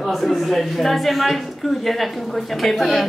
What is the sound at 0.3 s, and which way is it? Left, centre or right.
A man's voice, centre.